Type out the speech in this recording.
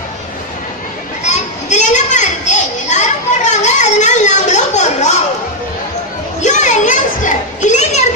இதுல என்னப்பா இருக்கு? எல்லாரும் போடுறாங்க, அதனால நாங்களும் போடுறோம். You are a youngster. இளைஞர்.